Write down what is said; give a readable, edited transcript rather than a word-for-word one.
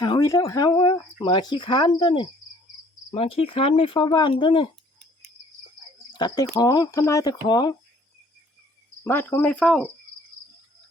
เห่าอีกแล้ว เห่า หมาขี้คร้านตัวนี้ หมาขี้คร้านไม่เฝ้าบ้านตัวนี้ กัดแต่ของ ทำลายแต่ของ บ้านก็ไม่เฝ้า